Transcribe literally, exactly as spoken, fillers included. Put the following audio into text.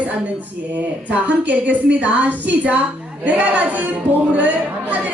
쌓는 지혜. 자, 함께 읽겠습니다. 시작. 내가 가진 보물을 하늘에